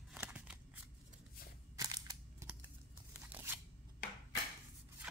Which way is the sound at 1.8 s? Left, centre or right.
Centre.